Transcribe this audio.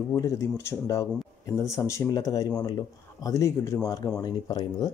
ഒരുപോലെ രതിമൂർച്ഛ ഉണ്ടാകും എന്നത് സംശയമില്ലാത്ത കാര്യമാണല്ലോ. അതിലേക്കുള്ളൊരു മാർഗമാണ് ഇനി പറയുന്നത്.